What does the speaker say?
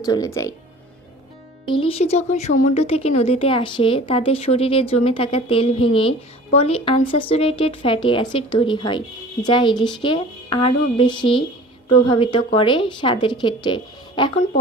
চলে যায়। ইলিশ যখন সমুদ্র থেকে নদীতে আসে, তাদের শরীরে জমে থাকা তেল ভেঙে polyunsaturated fatty acid তৈরি হয়, যা ইলিশকে আরও বেশি প্রভাবিত করে স্বাদের ক্ষেত্রে। এখন।